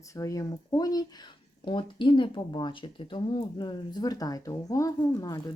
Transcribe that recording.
Своєму коні, от, і не побачити. Тому, ну, звертайте увагу на людей.